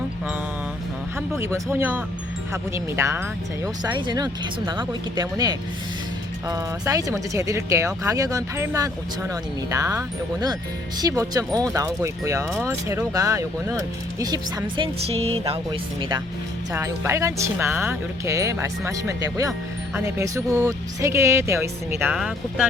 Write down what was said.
한복 입은 소녀 화분입니다. 자, 요 사이즈는 계속 나가고 있기 때문에 사이즈 먼저 재드릴게요. 가격은 85,000원입니다. 요거는 15.5 나오고 있고요. 세로가 요거는 23cm 나오고 있습니다. 자, 요 빨간 치마 이렇게 말씀하시면 되고요. 안에 배수구 3개 되어 있습니다. 곱단.